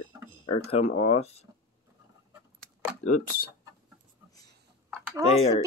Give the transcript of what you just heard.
Or come off. Oops. They are.